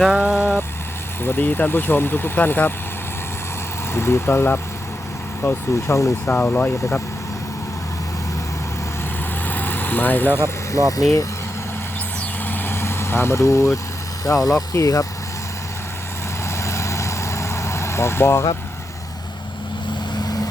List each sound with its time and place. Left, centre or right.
0.2 s vehicle: centre
1.2 s speech: left
3.9 s speech: left
9.5 s vehicle: left
10.7 s speech: left
12.5 s vehicle: left
14.3 s speech: left
16.6 s vehicle: left